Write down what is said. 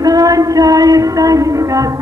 Кончаешься.